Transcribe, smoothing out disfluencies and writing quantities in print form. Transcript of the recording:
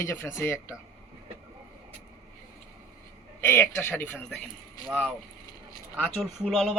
এই যে ফ্রেন্ডস, এই একটা শাড়ি ফ্রেন্ডস দেখেন, ওয়াও, আঁচল ফুল অল।